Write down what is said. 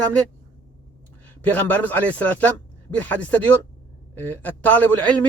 Önemli. Peygamberimiz Aleyhisselatü Vesselam bir hadiste diyor: "Talibul ilmi.